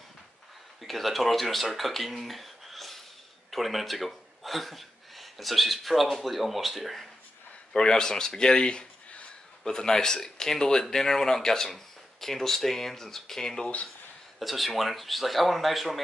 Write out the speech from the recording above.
Because I told her I was going to start cooking 20 minutes ago. And so she's probably almost here. But we're going to have some spaghetti with a nice candlelit dinner. Went out and got some candle stands and some candles. That's what she wanted. She's like, I want a nice romantic.